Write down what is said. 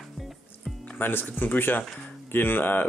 Meine Skizzenbücher gehen